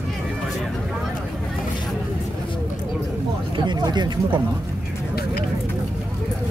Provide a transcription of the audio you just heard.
对面那个店全部关门了。